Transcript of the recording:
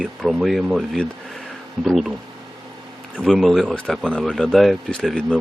Промиємо від бруду. Вимили, ось так вона виглядає після відмивання.